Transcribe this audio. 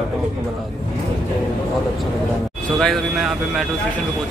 आपको बता दूँ तो बहुत अच्छा लग रहा है। सो गाइस अभी मैं यहाँ पे मेट्रो स्टेशन पे पहुँच।